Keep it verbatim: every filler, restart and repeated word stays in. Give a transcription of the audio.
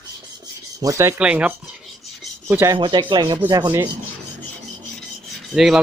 หัวใจแกร่งครับ ผู้ชายหัวใจแกร่งครับผู้ชายคนนี้ นี่เรา